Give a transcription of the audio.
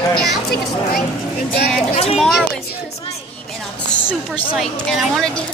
Yeah, I'll take a Sprite. And tomorrow is Christmas Eve, and I'm super psyched. And I wanted to